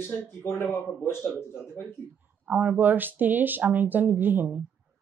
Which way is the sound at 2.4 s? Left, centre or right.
Right.